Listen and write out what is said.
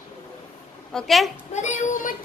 Okay.